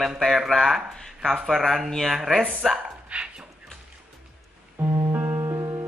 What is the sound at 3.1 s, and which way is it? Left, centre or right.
Speech, right.